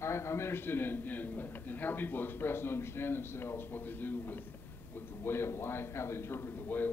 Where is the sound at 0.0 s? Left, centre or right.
Left.